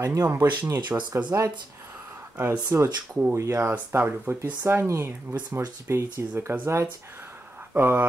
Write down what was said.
О нем больше нечего сказать. Ссылочку я оставлю в описании, вы сможете перейти и заказать.